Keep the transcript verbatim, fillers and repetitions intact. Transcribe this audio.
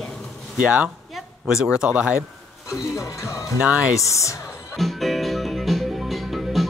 Yeah? Yep. Was it worth all the hype? Nice.